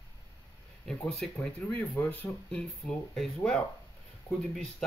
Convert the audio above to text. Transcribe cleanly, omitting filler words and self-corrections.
And consequently reversal inflow as well. Could be.